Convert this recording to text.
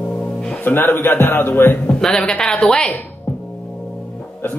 So now that we got that out of the way. Now that we got that out of the way. Let's